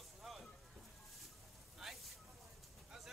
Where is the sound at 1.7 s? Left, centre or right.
Centre.